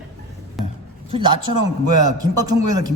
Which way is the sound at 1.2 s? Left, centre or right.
Right.